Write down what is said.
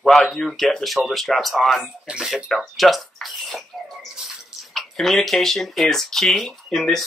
while you get the shoulder straps on and the hipbelt. Justin. Communication is key in this